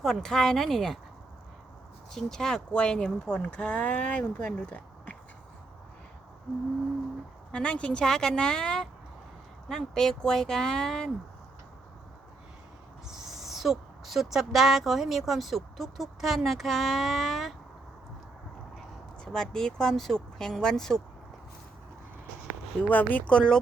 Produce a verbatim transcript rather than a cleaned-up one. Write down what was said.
ผ่อนคลายนะนี่เนี่ย ชิงช้ากล้วยเนี่ยมันผ่อนคลายเพื่อนๆดูเถอะ อืมมานั่งชิงช้ากันนะ นั่งเปกวยกัน สุขสุดสัปดาห์ขอให้มีความสุขทุกๆทท่านนะคะ สวัสดีความสุขแห่งวันศุกร์ หรือว่าวิกลลบ